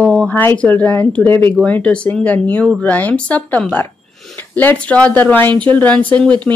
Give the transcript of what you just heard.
Hi children, today we're going to sing a new rhyme, September. Let's start the rhyme, children. Sing with me.